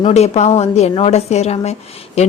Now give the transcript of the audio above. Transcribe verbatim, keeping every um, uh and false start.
என்னுடைய பாவம் வந்து என்னோட சேராம.